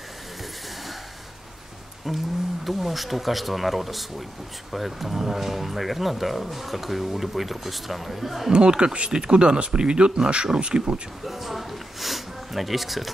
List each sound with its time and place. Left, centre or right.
2.1 s speech: centre
8.5 s speech: right
11.2 s a sound: centre